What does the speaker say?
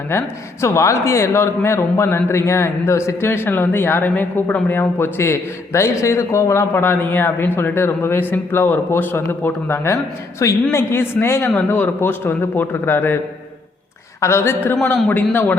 So வாழ்த்திய எல்லாருக்குமே ரொம்ப நன்றிங்க. இந்த சுச்சுவேஷனில் வந்து யாரையுமே கூப்பிட முடியாமல் போச்சு, தயவுசெய்து கோபம்லாம் படாதீங்க அப்படின்னு சொல்லிட்டு ரொம்பவே சிம்பிளாக ஒரு போஸ்ட் வந்து போட்டிருந்தாங்க. ஸோ இன்னைக்கு ஸ்நேகன் வந்து ஒரு போஸ்ட் வந்து போட்டிருக்கிறாரு. அதாவது திருமணம் முடிந்த